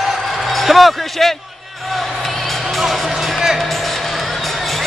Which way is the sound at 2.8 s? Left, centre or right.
Centre.